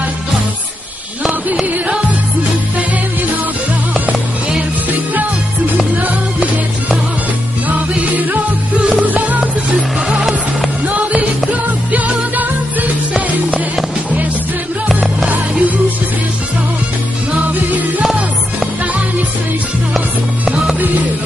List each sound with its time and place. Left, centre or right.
5.9 s music: right
7.6 s music: right
9.8 s music: right
10.1 s music: centre
10.9 s music: right
15.2 s music: right